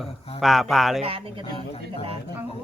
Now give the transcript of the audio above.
ผ่า ผ่าเลย กระดาษนี่ก็ได้ กระดาษ